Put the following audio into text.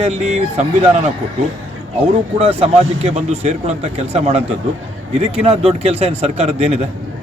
ಅಲ್ಲಿ ಸಂವಿಧಾನನ ಕೊಟ್ಟು ಅವರು ಕೂಡ ಸಮಾಜಕ್ಕೆ ಬಂದು ಸೇರ್ಕೊಳ್ಳೋಂಥ ಕೆಲಸ ಮಾಡೋಂಥದ್ದು, ಇದಕ್ಕಿಂತ ದೊಡ್ಡ ಕೆಲಸ ಏನು ಸರ್ಕಾರದ್ದೇನಿದೆ?